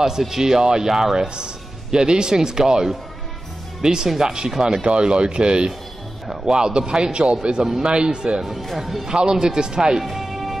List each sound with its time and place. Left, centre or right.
0.2 s speech: centre
1.3 s speech: right
4.8 s speech: right
8.5 s speech: centre
9.1 s speech: right
10.0 s music: centre